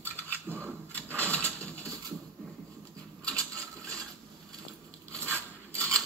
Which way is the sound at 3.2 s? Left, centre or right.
Centre.